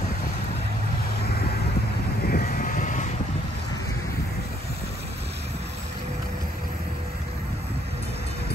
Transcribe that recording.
(no speech)